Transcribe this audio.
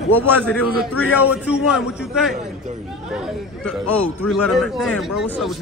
What was it? It was a 3-0 or 2-1. What you think? 30, 30, 30. Oh, three letter man. Damn, bro, what's up with you?